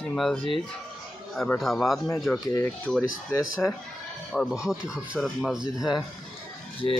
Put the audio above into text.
मस्जिद एबटाबाद में, जो कि एक टूरिस्ट प्लेस है और बहुत ही खूबसूरत मस्जिद है। ये।